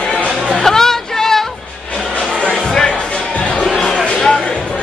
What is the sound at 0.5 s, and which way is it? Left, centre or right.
Music, centre.